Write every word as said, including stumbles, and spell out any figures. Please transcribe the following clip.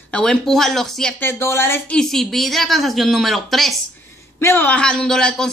Le voy a empujar los siete dólares E C B de la transacción número tres. Me va a bajar un dólar con